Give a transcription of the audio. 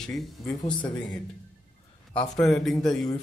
Before saving it. After adding the UV.